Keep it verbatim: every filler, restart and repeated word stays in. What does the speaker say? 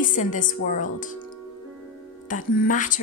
In this world that matters.